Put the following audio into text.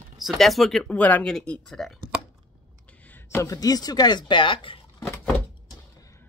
So that's what I'm going to eat today. So I'm put these two guys back.